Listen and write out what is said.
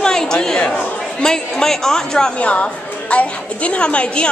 My ID. My aunt dropped me off. I didn't have my ID.